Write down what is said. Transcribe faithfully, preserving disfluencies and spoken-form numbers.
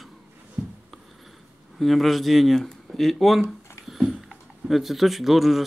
С днем рождения. И он, этот цветочек, должен